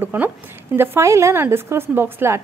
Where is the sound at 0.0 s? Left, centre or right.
Right.